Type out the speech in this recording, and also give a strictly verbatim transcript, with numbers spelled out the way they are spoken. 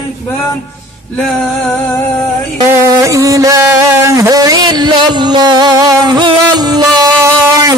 Ekber. La ilahe illallah. Allah.